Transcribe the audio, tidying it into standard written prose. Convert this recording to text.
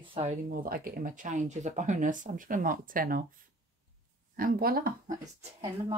So any more that I get in my change is a bonus. I'm just going to mark 10 off. And voila, that is 10.